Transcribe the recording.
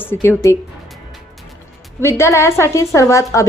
उपस्थिती होती. विद्यालयासाठी सर्वात.